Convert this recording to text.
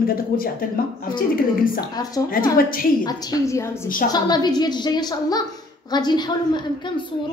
هذاك هو اللي تيعطي الماء، عرفتي ديك الجلسة؟ عرفتو. هذيك بغات تحيد. غتحيديها مزيان. ان شاء الله. الفيديوهات الجاية ان شاء الله غادي نحاولوا ما أمكن نصوروا.